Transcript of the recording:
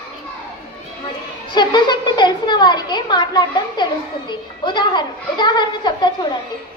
శబ్దశక్తి తెలిసిన వారికే మాట్లాడడం తెలుస్తుంది. ఉదాహరణ చెప్తా చూడండి.